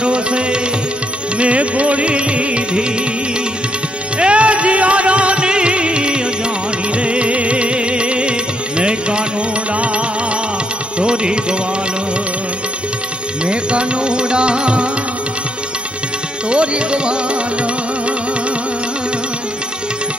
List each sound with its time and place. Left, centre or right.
0.0 s music: right
4.2 s music: right
11.0 s music: centre
13.5 s music: right
16.4 s music: right